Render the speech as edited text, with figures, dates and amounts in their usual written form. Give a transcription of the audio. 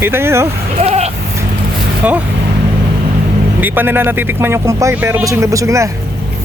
Kita niyo, no? Oh. Hindi pa nila natitikman yung kumpay pero busog na busog na.